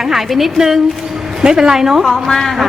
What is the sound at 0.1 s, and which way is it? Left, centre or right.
Speech, centre.